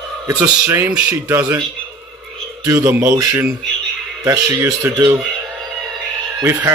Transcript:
It's a shame she doesn't do the motion that she used to do. We've had